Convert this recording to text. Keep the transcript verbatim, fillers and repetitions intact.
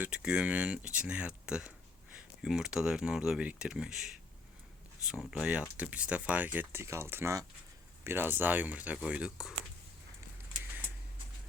Güğümünün içine yattı. Yumurtalarını orada biriktirmiş. Sonra yattı. Biz de fark ettik, altına biraz daha yumurta koyduk.